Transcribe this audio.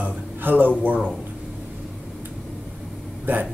Hello World that